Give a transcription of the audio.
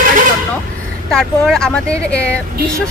জন্য। তারপর আমাদের বিশ্ব।